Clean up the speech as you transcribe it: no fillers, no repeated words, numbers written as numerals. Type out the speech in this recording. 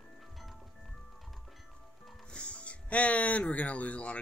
And we're gonna lose a lot of